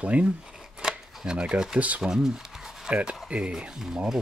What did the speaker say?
Plane, and I got this one at a model